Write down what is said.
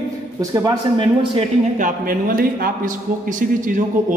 उसके बाद से मैनुअल सेटिंग है कि आप मैनुअली आप इसको किसी भी चीज़ों को।